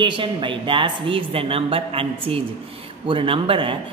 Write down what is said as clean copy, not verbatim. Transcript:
By dash leaves the number unchanged. ஒரு நம்பரை